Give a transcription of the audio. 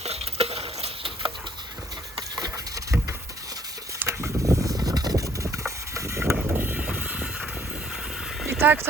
I tak.